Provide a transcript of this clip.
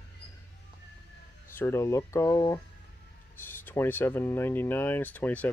Certo Loco. It's $27.99. It's 27.